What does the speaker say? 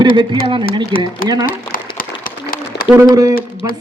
வெற்றியாக தான் நான் நினைக்கிறேன். ஏன்னா ஒரு பஸ்.